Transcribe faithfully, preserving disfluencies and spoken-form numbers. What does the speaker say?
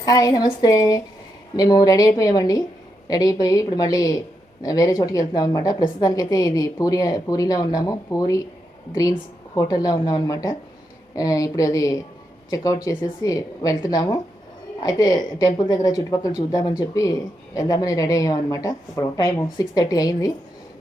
Hi, నమస్తే. మేము ready అయిపోయామండి. Ready అయిపోయి ఇప్పుడు మళ్ళీ వేరే చోటికి వెళ్తున్నాం అనమాట. ప్రస్తుతానికైతే ఇది పూరి పూరిలో ఉన్నాము, పూరి గ్రీన్స్ హోటల్లో ఉన్నాం అనమాట. ఇప్పుడు అది చెక్అవుట్ చేసేసి వెళ్తున్నాము. అయితే టెంపుల్ దగ్గర చుట్టుపక్కల చూద్దామని చెప్పి వెళ్దామని రెడీ అయ్యాం అనమాట. ఇప్పుడు time six thirty అయింది.